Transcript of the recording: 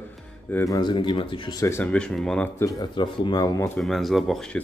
Mənzilin qiyməti 285 min manatdır. Ətraflı məlumat və mənzilə baxış.